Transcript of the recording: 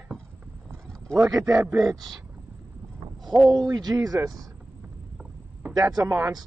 Look at that bitch. Holy Jesus. That's a monster.